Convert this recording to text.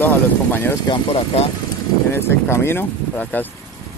A los compañeros que van por acá en este camino, por acá.